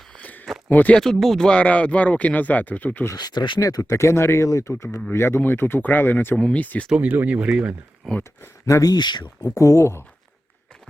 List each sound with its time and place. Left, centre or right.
0.2 s a sound: left
0.7 s speech: left
0.9 s speech: centre
1.5 s speech: left
3.1 s speech: left
3.9 s speech: left
6.3 s speech: left
7.3 s speech: centre
8.0 s speech: centre
8.6 s speech: left
9.4 s speech: left